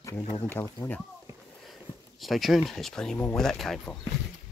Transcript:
Here in Northern California. Stay tuned, there's plenty more where that came from.